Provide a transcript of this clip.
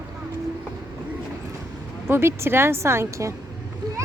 Bu bir tren sanki.